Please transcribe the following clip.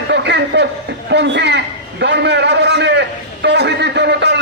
দক্ষিণপন্থী ধর্মের আবরণে তৌহিদি জনতার।